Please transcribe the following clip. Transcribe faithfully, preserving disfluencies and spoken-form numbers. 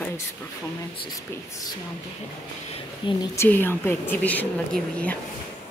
इस performance space यहाँ पे है। ये नीचे यहाँ पे एग्जीबिशन लगी हुई है।